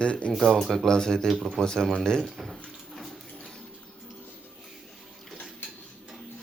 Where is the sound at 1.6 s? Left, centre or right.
Centre.